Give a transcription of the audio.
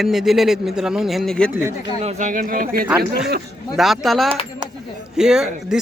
यांनी दिलेले आहेत मित्रांनो, ह्यांनी घेतले. आणि दाताला हे.